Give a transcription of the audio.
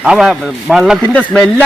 ആ വെള്ളത്തിന്റെ സ്മെല്ല്.